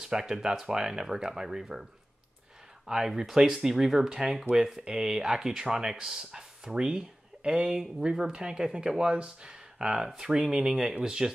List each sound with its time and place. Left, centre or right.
0.0 s speech: centre
2.9 s speech: centre